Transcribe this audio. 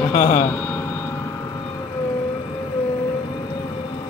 हाँ।